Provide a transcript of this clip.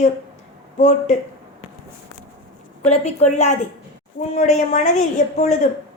போட்டு குழப்பிக் கொள்ளாதே. உன்னுடைய மனதில் எப்பொழுதும்.